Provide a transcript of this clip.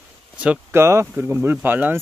적과 그리고 물 밸런스.